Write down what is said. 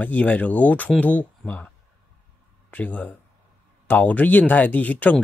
意味着俄乌冲突啊，这个导致印太地区政治。